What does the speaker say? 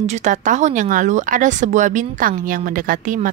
Juta tahun yang lalu ada sebuah bintang yang mendekati.